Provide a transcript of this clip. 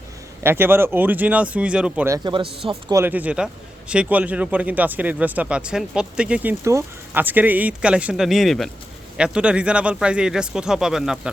একেবারে অরিজিনাল সুইজের উপরে, একেবারে সফট কোয়ালিটি যেটা, সেই কোয়ালিটির উপরে কিন্তু আজকের এই ড্রেসটা পাচ্ছেন। প্রত্যেকে কিন্তু আজকের এই ঈদ কালেকশনটা নিয়ে নেবেন। এতটা রিজনেবল প্রাইসে এই ড্রেস কোথাও পাবেন না আপনারা।